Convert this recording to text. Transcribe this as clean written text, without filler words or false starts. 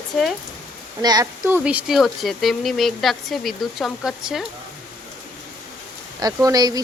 মানে এত বৃষ্টি হচ্ছে, তেমনি মেঘ ডাকছে, বিদ্যুৎ চমকাচ্ছে। এখন এই।